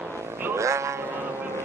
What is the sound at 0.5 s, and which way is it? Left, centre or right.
Sheep, right.